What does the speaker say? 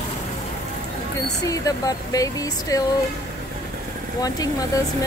You can see the baby still wanting mother's milk.